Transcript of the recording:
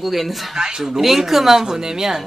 영국에 있는 사람. 지금 링크만 보내면.